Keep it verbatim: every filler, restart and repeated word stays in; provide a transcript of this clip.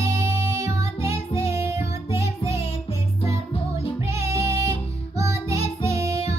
О, те взе, о, те взе, те сърволи бре. О, те взе.